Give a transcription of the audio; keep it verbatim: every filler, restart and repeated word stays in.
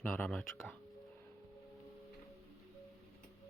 Rameczka.